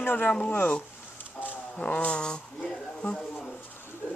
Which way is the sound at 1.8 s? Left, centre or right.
Left.